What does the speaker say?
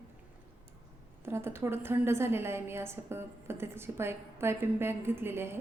तर आता थोडं थंड झालेलं आहे. मी अशा पद्धतीची पायपिंग बॅग घेतलेली आहे.